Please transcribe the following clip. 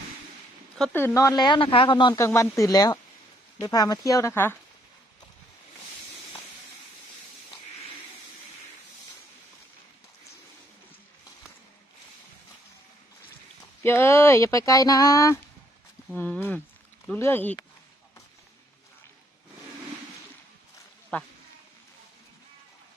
เขาตื่นนอนแล้วนะคะ เขานอนกลางวันตื่นแล้ว เลยพามาเที่ยวนะคะ เปียวเอ้ยอย่าไปไกลนะ รู้เรื่องอีก ไป